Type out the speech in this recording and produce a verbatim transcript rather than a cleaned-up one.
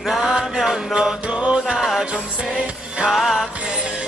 나면 너도 나 좀 생각해.